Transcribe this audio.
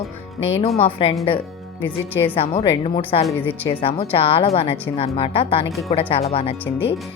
నేను మా friend visit చేసాము, 2-3 సార్లు విజిట్ చేసాము. చాలా బాగా నచ్చింది అనమాట. తనకి కూడా చాలా బాగా నచ్చింది.